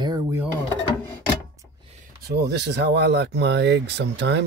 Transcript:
There we are. So this is how I like my eggs sometimes.